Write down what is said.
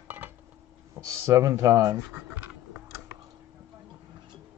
7 times.